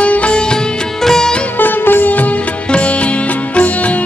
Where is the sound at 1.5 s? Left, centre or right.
Left.